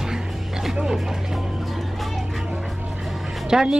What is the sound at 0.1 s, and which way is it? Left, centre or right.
Music, centre.